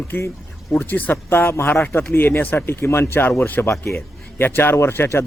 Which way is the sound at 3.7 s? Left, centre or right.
Left.